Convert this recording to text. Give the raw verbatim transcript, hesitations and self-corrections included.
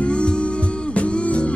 (no speech)